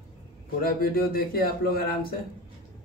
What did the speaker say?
पूरा वीडियो देखिए आप लोग आराम से।